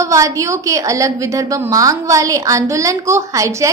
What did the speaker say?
वादियों के अलग विदर्भ मांग वाले आंदोलन को हाईजैक।